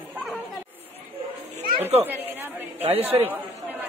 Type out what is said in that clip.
Rajeshwari.